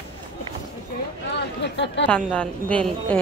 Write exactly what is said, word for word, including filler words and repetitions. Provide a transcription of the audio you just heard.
Chándal del...